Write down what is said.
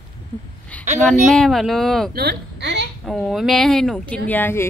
งอนแม่ป่ะลูก นุน โอ้ยแม่ให้หนูกินยาเฉ